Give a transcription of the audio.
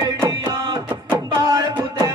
बाहर।